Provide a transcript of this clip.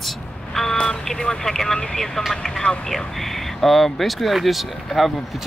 Give me 1 second. Let me see if someone can help you. Basically, I just have a